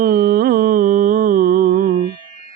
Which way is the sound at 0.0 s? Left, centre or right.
Right.